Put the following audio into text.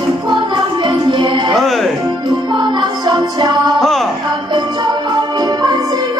过了原野，哎，渡过了小桥，啊，他跟着和平欢喜。